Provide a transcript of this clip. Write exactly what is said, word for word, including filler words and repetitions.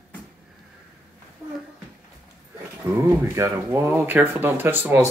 Ooh, we got a wall. Careful, don't touch the walls.